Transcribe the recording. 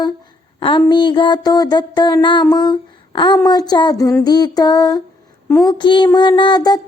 आम्ही गातो दत्त नाम आमच्या धुंदीत, मुखी म्हणा दत्त.